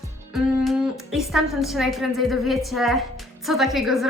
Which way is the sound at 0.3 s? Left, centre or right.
Centre.